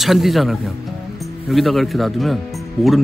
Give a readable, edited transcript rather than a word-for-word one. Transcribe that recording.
잔디잖아 그냥. 여기다가 이렇게 놔두면 모른.